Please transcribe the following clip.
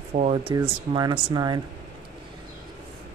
For this -9.